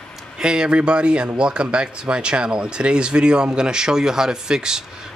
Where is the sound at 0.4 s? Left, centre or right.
Right.